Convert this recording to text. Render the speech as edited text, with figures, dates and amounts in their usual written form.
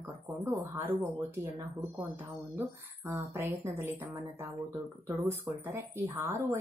ಕರ್ಕೊಂಡು ಹಾರುವ ಓತಿಯನ್ನು ಹುಡುಕುವಂತಹ ಒಂದು ಪ್ರಯತ್ನದಲ್ಲಿ ತಮ್ಮನ್ನು ತಾವು ತೊಡಗಿಸ್ಕೊಳ್ತಾರೆ. ಈ ಹಾರುವ.